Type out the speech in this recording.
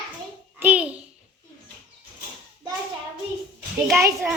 T. 10, 20. Hey guys.